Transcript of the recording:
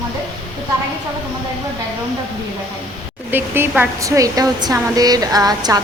তো তার আগে চলো তোমাদের একবার ব্যাকগ্রাউন্ডটা ঘুরিয়ে দেখাই। দেখতেই পাচ্ছ এটা হচ্ছে আমাদের।